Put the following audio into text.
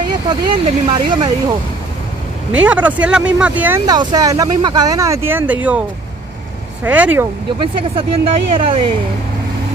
Esta tienda y mi marido me dijo, mija, pero si es la misma tienda, o sea, es la misma cadena de tienda. Y yo, ¿serio? Yo pensé que esa tienda ahí era de...